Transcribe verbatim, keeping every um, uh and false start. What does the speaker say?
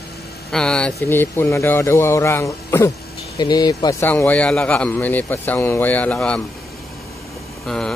Ah, sini pun ada dua orang. Ini pasang wayar laram, ini pasang wayar laram. Ah.